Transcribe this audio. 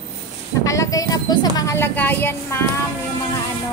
Nakalagay na po sa mga lagayan, ma'am, yung mga ano.